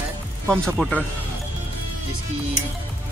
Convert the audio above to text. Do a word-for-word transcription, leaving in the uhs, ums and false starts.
Pump supporter, जिसकी।